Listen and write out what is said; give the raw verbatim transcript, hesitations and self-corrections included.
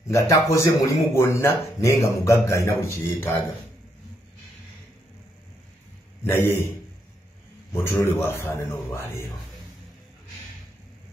Nga takoze mulimu gwonna, naye nga mugagga, alina buli kyeyeetaaga. Naye mutunule bwafaanana olwaleero.